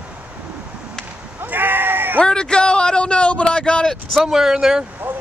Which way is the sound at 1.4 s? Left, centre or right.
Right.